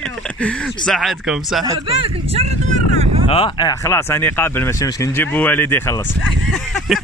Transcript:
بصحتكم بصحتكم. بالك نتشرط وين نروحوا؟ آه خلاص راني قابل، ماشي مشكل، نجيبوا والدي يخلص.